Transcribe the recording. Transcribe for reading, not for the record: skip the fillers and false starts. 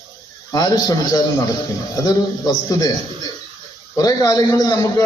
ആര് ശ്രമിച്ചാലും നടക്കില്ല. അതൊരു വസ്തുതയാണ്. കുറേ കാലങ്ങളിൽ നമുക്ക്.